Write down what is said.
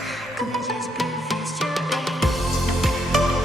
Could I just prove history?